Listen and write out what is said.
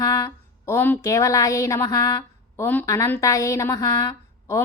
ఓం కేవలాయై నమః. ఓం అనంతాయై నమః. ఓం.